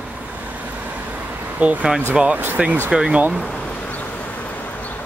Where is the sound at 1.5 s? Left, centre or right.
Right.